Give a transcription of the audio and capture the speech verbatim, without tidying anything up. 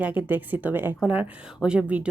আগে দেখছি, তবে এখন আর ওইসব ভিডিও।